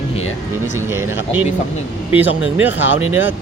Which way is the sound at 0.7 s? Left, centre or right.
Centre.